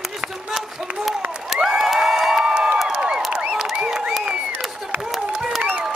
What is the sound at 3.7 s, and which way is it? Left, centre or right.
Applause, right.